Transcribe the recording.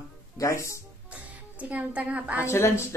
Guys. Tika mynta nga hap ai. Challenge.